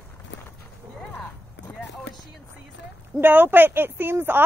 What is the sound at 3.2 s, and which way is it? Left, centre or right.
Speech, right.